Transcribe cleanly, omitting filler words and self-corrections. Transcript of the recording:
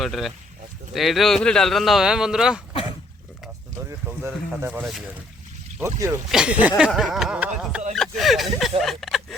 তো এটা ওই ফেলে ডাল রান্না হবে, হ্যাঁ বন্ধুরা। আস্তে ধরে ঠকদারের খাতায় পাঠাই দিয়ে। ও কি?